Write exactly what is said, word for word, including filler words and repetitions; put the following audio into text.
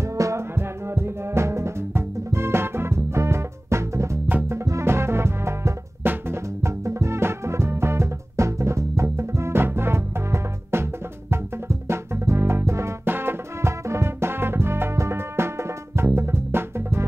Aɗa noddida.